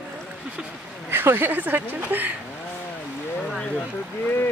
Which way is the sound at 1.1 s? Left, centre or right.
Right.